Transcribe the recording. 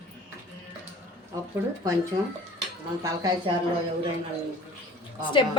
అప్పుడు కొంచెం మన తలకాయ చారులో ఎవరైనా స్టెప్.